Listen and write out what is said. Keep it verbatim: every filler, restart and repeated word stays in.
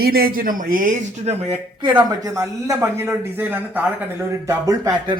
ടീനേജിനും ഏജ്ഡിനും ഒക്കെ ഇടാൻ പറ്റിയ നല്ല ഭംഗിയുള്ള ഒരു ഡിസൈനാണ്. താഴെ കണ്ടില്ല, ഒരു ഡബിൾ പാറ്റേൺ.